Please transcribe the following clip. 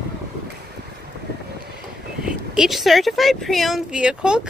Each certified pre-owned vehicle